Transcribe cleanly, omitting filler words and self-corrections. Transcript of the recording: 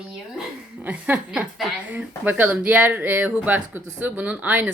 Lütfen. Bakalım diğer Hubax kutusu bunun aynısı.